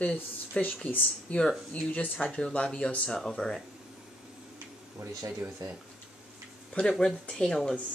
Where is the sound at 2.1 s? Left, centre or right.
Centre.